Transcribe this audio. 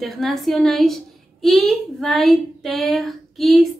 Internacionais e vai ter que